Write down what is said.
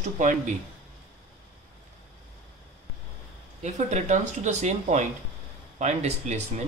To point B. If it returns to the same point, find displacement.